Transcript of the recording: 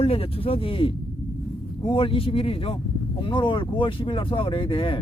원래 이제 추석이 9월 21일이죠. 홍로를 9월 10일 날 수확을 해야 돼.